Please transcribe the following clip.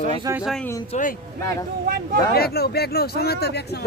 सय, सय, सय, हिँड्छु है। ब्याग लौ, ब्याग लौ, समात, ब्याग समात।